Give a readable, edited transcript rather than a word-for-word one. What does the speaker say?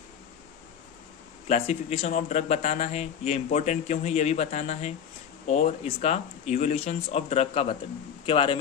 Classification of drug बताना है, ये इंपॉर्टेंट क्यों है ये भी बताना है, और इसका evolutions of drug के बारे में।